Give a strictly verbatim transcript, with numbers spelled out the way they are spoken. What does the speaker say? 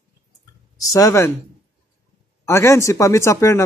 Seven. Again, si pamicaper na.